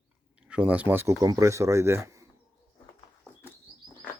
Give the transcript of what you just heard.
Що у нас, смазку компресора йде.